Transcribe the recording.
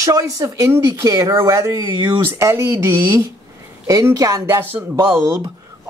Choice of indicator, whether you use LED, incandescent bulb,